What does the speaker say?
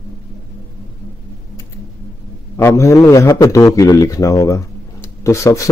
अब हमें यहाँ पे 2 किलो लिखना होगा। तो सबसे